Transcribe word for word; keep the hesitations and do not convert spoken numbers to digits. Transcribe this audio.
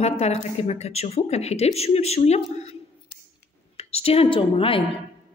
بهذه الطريقة كما كتشوفوا كنحيدها بشوية بشوية. شتيها نتوما هاي.